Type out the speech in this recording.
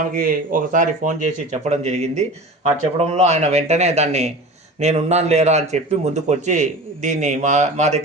ఆమెకి ఒకసారి ఫోన్ చేసి చెప్పడం జరిగింది. ఆ చెప్పడంలో ఆయన వెంటనే దాన్ని నేనున్నాను లేరా అని చెప్పి ముందుకొచ్చి దీన్ని మా దగ్గర.